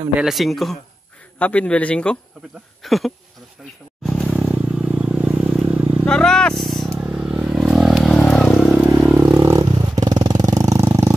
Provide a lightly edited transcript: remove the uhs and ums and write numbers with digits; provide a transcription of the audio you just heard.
Alas 5. Hapit ba alas 5? Hapit na. Taras!